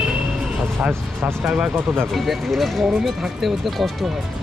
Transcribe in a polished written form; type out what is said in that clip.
আর subscriber কত দেখো? পুরো গরমে থাকতে হতে কষ্ট হয়।